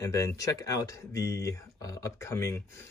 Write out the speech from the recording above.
And then check out the upcoming